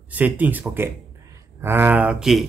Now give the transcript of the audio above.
Settings pocket. Ha, okey.